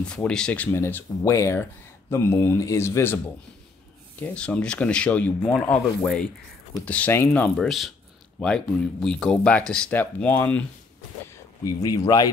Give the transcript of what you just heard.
46 minutes where the moon is visible. Okay, so I'm just going to show you one other way with the same numbers, right? We go back to step one, we rewrite.